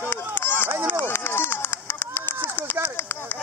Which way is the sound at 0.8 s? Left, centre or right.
Left.